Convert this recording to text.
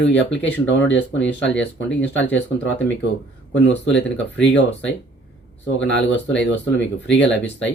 ఈ application download చేసుకొని install చేసుకోండి. ఇన్స్టాల్ చేసుకున్న తర్వాత మీకు కొన్ని వస్తువులు అయితే ఇంకా ఫ్రీగా వస్తాయి. సో ఒక 4 వస్తువులు 5 వస్తువులు మీకు ఫ్రీగా లభిస్తాయి.